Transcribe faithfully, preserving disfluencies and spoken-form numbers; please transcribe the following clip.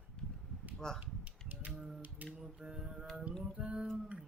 Wah.